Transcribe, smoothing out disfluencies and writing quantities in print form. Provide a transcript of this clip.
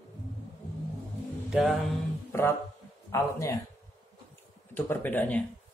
Dan berat alatnya, itu perbedaannya.